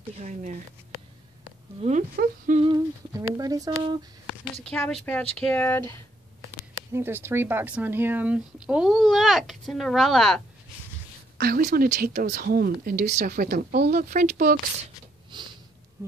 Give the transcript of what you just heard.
Behind there. Everybody's all... There's a Cabbage Patch Kid. I think there's $3 on him. Oh, look! Cinderella. I always want to take those home and do stuff with them. Oh, look, French books.